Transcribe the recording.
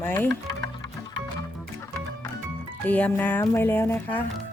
ไหม เตรียมน้ำไว้แล้วนะคะ